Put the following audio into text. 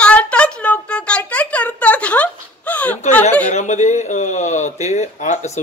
जाळतात लोक, काय काय करतात हा? नेमकं या घरामध्ये ते.